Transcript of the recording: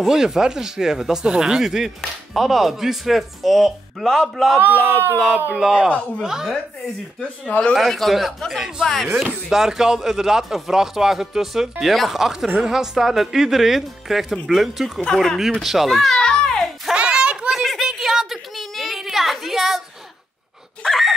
Wil je verder schrijven? Dat is toch een goed idee? Anna, die schrijft oh, bla bla bla bla bla. Ja, maar hoeveel ruimte is hier tussen? Hallo, echt, dat is een waarschuwing. Daar kan inderdaad een vrachtwagen tussen. Jij mag achter hun gaan staan en iedereen krijgt een blinddoek voor een nieuwe challenge. Hey, ik wil die stinky handdoek niet. Nee, die is...